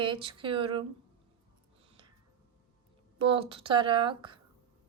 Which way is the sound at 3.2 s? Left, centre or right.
Centre.